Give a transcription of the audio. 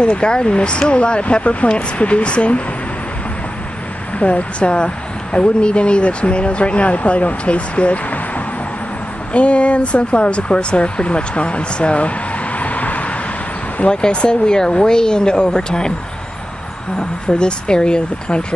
The garden, there's still a lot of pepper plants producing, but I wouldn't eat any of the tomatoes right now. They probably don't taste good. And sunflowers, of course, are pretty much gone. So, like I said, we are way into overtime for this area of the country.